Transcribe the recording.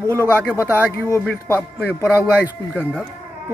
वो लोग आके बताया कि वो मृत पड़ा हुआ है स्कूल के अंदर।